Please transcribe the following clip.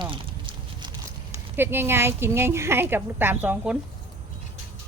เฮ็ดง่ายๆ กินง่ายๆ กับลูกตาลสองคน